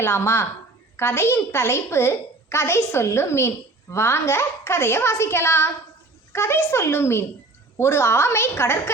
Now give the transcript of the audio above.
கதையின் தலைப்பு கதை சொல்லும் மீன். வாங்க கதையை வாசிக்கலாம். கதை சொல்லும் மீன். ஒரு ஆமை கடற்கரை.